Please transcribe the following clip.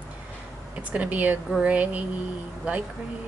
It's going to be a gray, light gray.